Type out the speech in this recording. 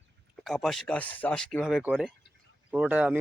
কাপাস গাছ চাষ কীভাবে করে পুরোটা আমি।